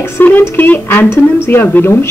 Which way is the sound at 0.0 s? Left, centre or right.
Left.